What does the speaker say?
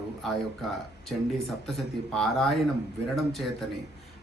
ఆ యొక్క చండీ సప్తశతి పారాయణం వినడం చేతనే.